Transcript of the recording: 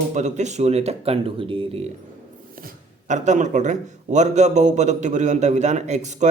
ಬಹುಪದೋಕ್ತಿ ಶೂನ್ಯತೆ ಕಂಡುಹಿಡಿಯಿರಿ. ಅರ್ಥ ಮಾಡ್ಕೊಳ್ರಿ. ವರ್ಗ ಬಹುಪದೋಕ್ತಿ ಬರೆಯುವಂಥ ವಿಧಾನ ಎಕ್ಸ್ ಸ್ಕ್ವೇರ್.